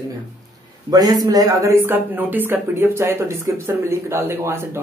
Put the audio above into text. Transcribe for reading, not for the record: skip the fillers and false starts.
बढ़िया से मिलेगा। अगर इसका नोटिस का PDF चाहिए तो डिस्क्रिप्शन में लिंक डाल देगा, वहां से।